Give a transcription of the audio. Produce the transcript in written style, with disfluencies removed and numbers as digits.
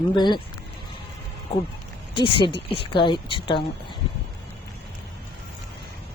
வந்து குட்டி செடி காய்ச்சிட்டாங்க.